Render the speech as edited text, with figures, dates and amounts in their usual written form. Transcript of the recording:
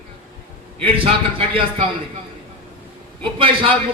7% cut చేస్తా ఉంది. 30%.